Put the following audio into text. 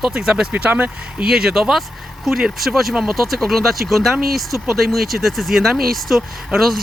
Motocykl zabezpieczamy i jedzie do Was. Kurier przywozi Wam motocykl, oglądacie go na miejscu, podejmujecie decyzję na miejscu,